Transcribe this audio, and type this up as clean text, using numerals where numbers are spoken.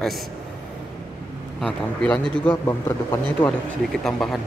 S. Nah, tampilannya juga bumper depannya itu ada sedikit tambahan.